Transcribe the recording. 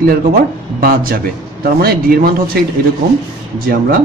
Clear cover বাদ যাবে। তার মানে ডি এর মান হচ্ছে এরকম যে আমরা।